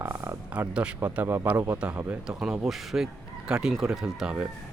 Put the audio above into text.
8-10 পাতা বা 12 পাতা হবে, তখন অবশ্যই কাটিং করে ফেলতে হবে।